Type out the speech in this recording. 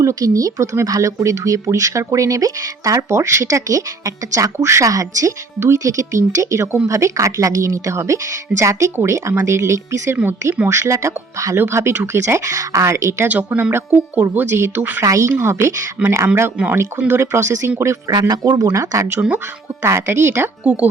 গুলোকে নিয়ে প্রথমে ভালো করে ধুয়ে পরিষ্কার করে নেবে। তারপর সেটাকে একটা চাকুর সাহায্যে 2 থেকে 3টে এরকমভাবে কাট লাগিয়ে নিতে হবে, যাতে করে আমাদের লেগ পিসের মধ্যে মশলাটা খুব ভালোভাবে ঢুকে যায়। আর এটা যখন আমরা কুক করব, যেহেতু ফ্রাইং হবে, মানে আমরা অনেকক্ষণ ধরে প্রসেসিং করে রান্না করব না, তার জন্য খুব তাড়াতাড়ি এটা কুকও।